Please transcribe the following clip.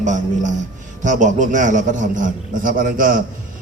บางเวลา ถ้าบอกล่วงหน้าเราก็ทำทันนะครับ อันนั้นก็